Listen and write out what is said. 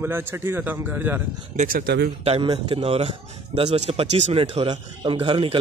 बोले अच्छा ठीक है, तो हम घर जा रहे हैं। देख सकते हैं अभी टाइम में कितना हो रहा है, 10:25 हो रहा है, हम घर निकल।